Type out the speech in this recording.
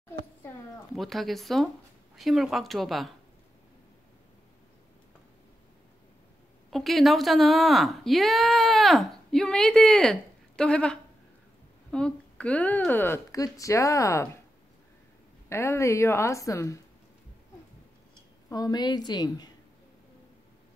했어요. 못하겠어? 힘을 꽉 줘봐. 오케이, 나오잖아. Yeah! You made it! 또 해봐. Oh, good. Good job. Ellie, you're awesome. Amazing.